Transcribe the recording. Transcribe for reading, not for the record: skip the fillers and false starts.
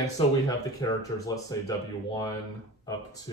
And so we have the characters, let's say W1 up to